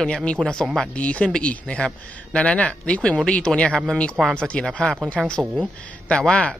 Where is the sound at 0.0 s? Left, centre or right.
Left.